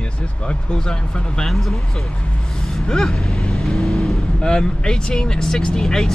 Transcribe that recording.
Yes, this guy pulls out in front of vans and all sorts. 1868